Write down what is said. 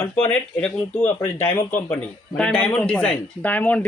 1.8, এটা কিন্তু আপনার ডায়মন্ড কোম্পানি, মানে diamond design. Diamond.